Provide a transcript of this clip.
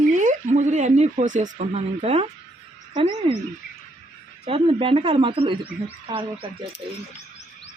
ముదిరి అన్నీ కోసేసుకుంటున్నాను ఇంకా. కానీ చేస్తున్న బెండకాయలు మాత్రం ఇది కాలు కట్ చేస్తాయి.